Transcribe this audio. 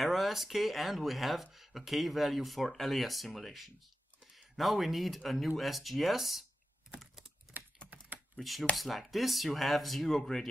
RSK, and we have a K value for LES simulations. Now we need a new SGS, which looks like this. You have zero gradient.